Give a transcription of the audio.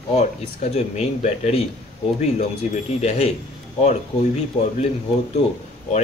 और इसका जो मेन बैटरी वो भी लॉन्जिविटी रहे और कोई भी प्रॉब्लम हो तो। और।